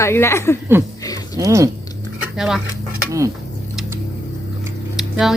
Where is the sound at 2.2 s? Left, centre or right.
Centre.